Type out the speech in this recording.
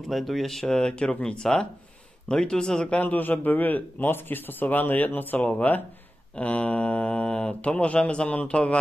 Znajduje się kierownica. No i tu ze względu, że były mostki stosowane jednocalowe, to możemy zamontować.